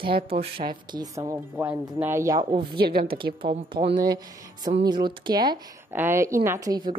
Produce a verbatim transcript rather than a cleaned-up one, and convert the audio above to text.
Te poszewki są obłędne. Ja uwielbiam takie pompony, są milutkie. E, inaczej wyglądają.